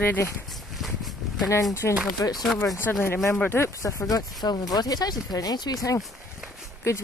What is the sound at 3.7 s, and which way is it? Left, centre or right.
Speech, left.